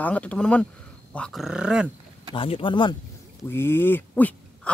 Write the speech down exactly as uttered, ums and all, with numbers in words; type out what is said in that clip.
ya teman-teman. Wah, keren. Lanjut teman-teman. Wih, wih.